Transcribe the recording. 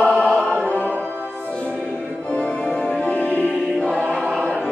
救い。